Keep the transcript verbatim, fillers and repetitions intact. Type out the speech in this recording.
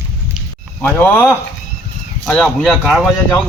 આયો, અલ્યા ભૂયા, કાર વાજે જાવ.